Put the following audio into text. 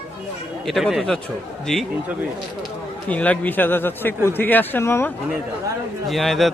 এটা কত চাচ্ছ? জি, 3,20,000 চাচ্ছে। কই থেকে আসছেন মামা? ঝিনাইদহ।